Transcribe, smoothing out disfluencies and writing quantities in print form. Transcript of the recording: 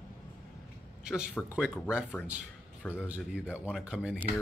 Just for quick reference, for those of you that want to come in here.